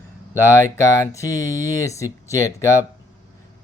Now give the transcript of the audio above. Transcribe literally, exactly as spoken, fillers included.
รายการที่ ยี่สิบเจ็ด ครับ